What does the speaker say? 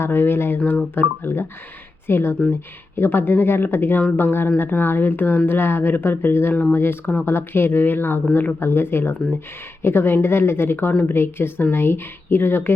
60,530 రూపాయలుగా సేల్ అవుతుంది. ఇక 18 క్యారెట్ల 10 గ్రాముల బంగారం ధర 4,950 రూపాయలు పెరుగుదల నమోదు చేసుకొని 1,20,400 రూపాయలుగా సేల్ అవుతుంది. ఇక వెండి ధరలు అయితే రికార్డును బ్రేక్ చేస్తున్నాయి. ఈరోజు ఒకే.